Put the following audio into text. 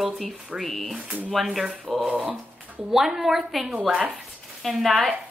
Cruelty free. Wonderful. One more thing left, and that